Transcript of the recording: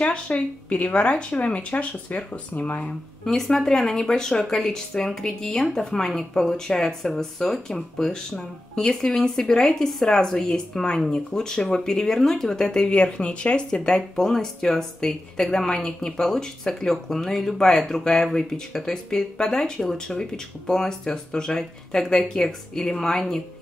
Чашей переворачиваем и чашу сверху снимаем. Несмотря на небольшое количество ингредиентов, манник получается высоким, пышным. Если вы не собираетесь сразу есть манник, лучше его перевернуть, вот этой верхней части дать полностью остыть. Тогда манник не получится клеклым, но и любая другая выпечка. То есть перед подачей лучше выпечку полностью остужать. Тогда кекс или манник